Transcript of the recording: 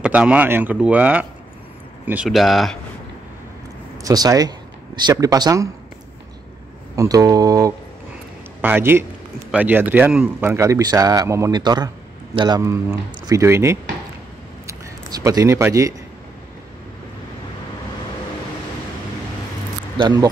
Pertama, yang kedua, ini sudah selesai, siap dipasang. Untuk Pak Haji Adrian barangkali bisa memonitor dalam video ini. Seperti ini Pak Haji. Dan box.